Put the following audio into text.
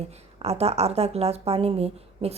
आता अर्धा ग्लास पाणी मी मिक्स.